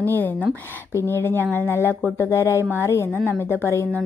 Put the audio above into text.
തോന്നിയതെന്നും പിന്നീട് ഞങ്ങൾ നല്ല കൂട്ടുകാരായി മാറിയെന്നും നമിത പറയുന്നുണ്ട്.